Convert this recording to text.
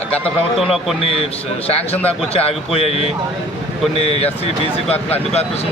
గత ప్రభుత్వంలో కొన్ని శాంక్షన్ దాకా వచ్చి ఆగిపోయాయి. కొన్ని SC, BC corporation, అన్ని కార్పొరేషన్.